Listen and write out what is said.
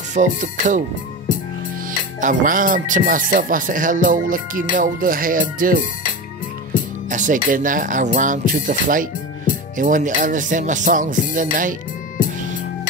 For the cool. I rhyme to myself, I say hello, like you know the hairdo. I say goodnight, I rhyme to the flight. And when you understand my songs in the night.